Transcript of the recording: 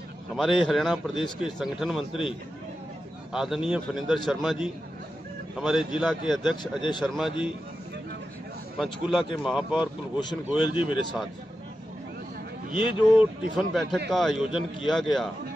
हमारे हरियाणा प्रदेश के संगठन मंत्री आदरणीय फणींदर शर्मा जी, हमारे जिला के अध्यक्ष अजय शर्मा जी, पंचकूला के महापौर कुलभूषण गोयल जी मेरे साथ। ये जो टिफिन बैठक का आयोजन किया गया।